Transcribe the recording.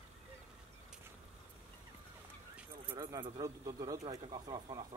Zelfde rood, nou, dat rood kan ik achteraf gewoon achteraf.